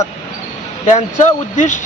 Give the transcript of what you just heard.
त्यांचं उद्दिष्ट.